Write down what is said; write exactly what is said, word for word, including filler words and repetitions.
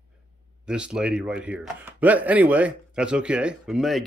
This lady right here. But anyway, that's okay. We may